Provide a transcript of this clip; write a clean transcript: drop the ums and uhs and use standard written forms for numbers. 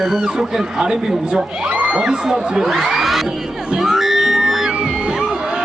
앨범에 수록된 R&B 곡이죠. What is Love 들려드리겠습니다.